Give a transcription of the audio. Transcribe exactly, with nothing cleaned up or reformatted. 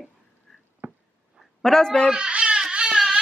What else, babe?